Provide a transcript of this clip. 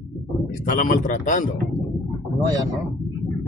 Está la maltratando. No, ya no.